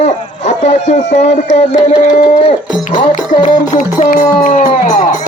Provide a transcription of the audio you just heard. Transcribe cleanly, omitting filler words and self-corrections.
हाताचे सांड काढलेले, हात काढून दिसता.